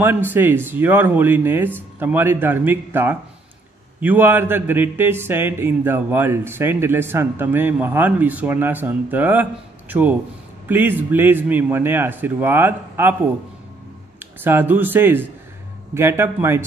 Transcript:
Brahman says, "Your Holiness," તમારી ધાર્મિકતા, "you are the greatest saint in the world." Saint એટલે સંત. તમે મહાન વિશ્વના સંત છો. "Please bless me." મને આશીર્વાદ આપો. Sadhu says, "Get up, my